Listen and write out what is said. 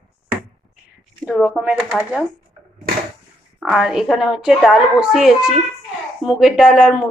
দু রকমের ভাজা। আর এখানে হচ্ছে ডাল বসিয়েছি, মুগের ডাল আর।